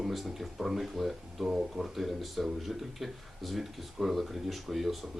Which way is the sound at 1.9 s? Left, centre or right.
Centre.